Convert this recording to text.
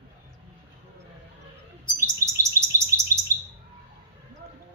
(no speech)